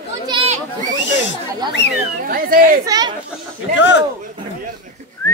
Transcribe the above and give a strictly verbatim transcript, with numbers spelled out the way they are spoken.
¡Cállense!